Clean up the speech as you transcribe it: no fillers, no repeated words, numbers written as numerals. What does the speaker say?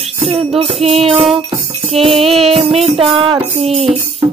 दुखियों के मिटाती।